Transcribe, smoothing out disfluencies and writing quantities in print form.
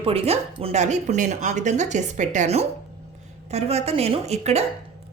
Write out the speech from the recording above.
పొడిగా ఉండాలి. ఇప్పుడు నేను ఆ విధంగా చేసి పెట్టాను. తర్వాత నేను ఇక్కడ